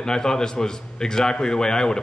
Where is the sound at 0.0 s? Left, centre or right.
Left.